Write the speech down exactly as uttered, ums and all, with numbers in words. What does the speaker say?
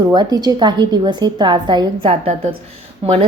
सुरुवातीचे काही दिवस हे त्रासदायक जातातच. मन.